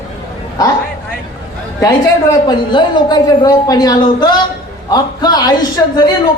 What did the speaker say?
हा, त्याच्या डोळ्यात पाणी, लय लोकांच्या डोळ्यात पाणी आलं होतं. अख्खं आयुष्य जरी लोक.